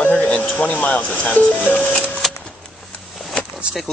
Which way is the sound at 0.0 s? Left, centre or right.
Left.